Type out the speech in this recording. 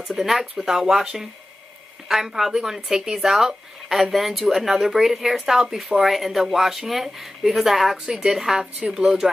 To the next without washing. I'm probably going to take these out and then do another braided hairstyle before I end up washing it, because I actually did have to blow dry.